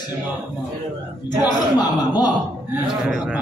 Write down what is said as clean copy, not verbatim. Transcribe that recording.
Thuak hak mahmah maw. Thuak hak.